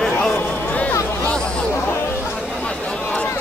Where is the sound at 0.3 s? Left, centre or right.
Left.